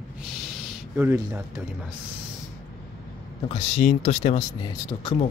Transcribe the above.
夜になっております。なんかシーンとしてますね。ちょっと雲。